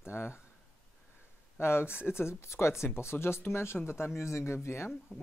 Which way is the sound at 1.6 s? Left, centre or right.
Left.